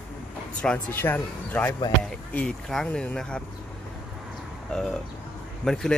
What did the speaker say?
Transition Drivewear อีกครั้งหนึ่งนะครับ มันคือ